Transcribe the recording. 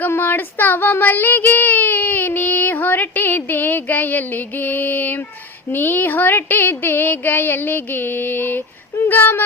ಮಾಡಿಸ್ತಾವ ಮಲ್ಲಿಗೆ, ನೀ ಹೊರಟಿದ್ದೆ ಗಯಲಿಗೆ, ನೀ ಹೊರಟಿದ್ದೆ ಗಯಲಿಗೆ. ಗಮ.